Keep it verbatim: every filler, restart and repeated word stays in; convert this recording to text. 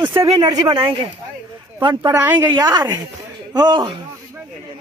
उससे भी एनर्जी बनाएंगे, पर पर आएंगे यार। हो।